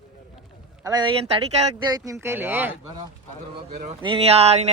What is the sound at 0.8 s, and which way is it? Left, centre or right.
Speech, centre.